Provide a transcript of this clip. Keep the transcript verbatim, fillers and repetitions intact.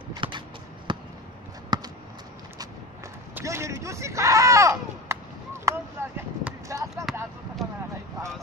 Gyönyörű Gyuszika! Azt nem látszott a kamera, melyik.